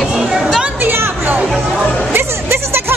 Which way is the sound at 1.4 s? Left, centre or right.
Centre.